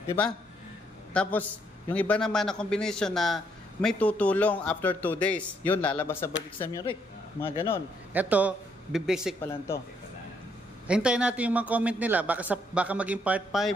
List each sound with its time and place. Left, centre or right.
1.1 s a man's voice: centre
8.1 s a man's voice: centre
10.9 s a man's voice: centre